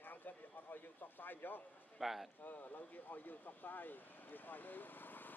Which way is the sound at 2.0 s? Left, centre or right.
Centre.